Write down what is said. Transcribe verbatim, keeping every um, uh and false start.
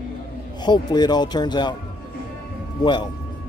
Hopefully it all turns out well.